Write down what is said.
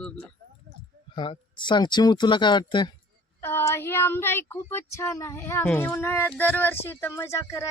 हा, सांग चिमू, तुला काय वाटतंय? ही आमराई खूपच छान आहे. आम्ही उन्हाळ्यात दरवर्षी इथं मजा करायला.